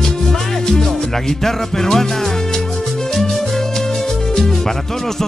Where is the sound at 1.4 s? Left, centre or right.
Centre.